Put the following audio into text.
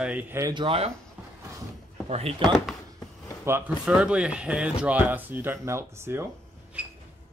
A hair dryer or a heat gun, but preferably a hair dryer so you don't melt the seal.